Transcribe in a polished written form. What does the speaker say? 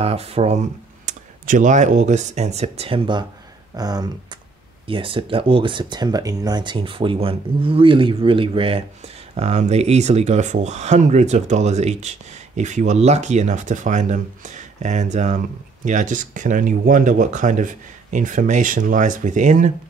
From July, August, and September. Yes, August, September in 1941. Really, really rare. They easily go for hundreds of dollars each if you are lucky enough to find them. And yeah, I just can only wonder what kind of information lies within.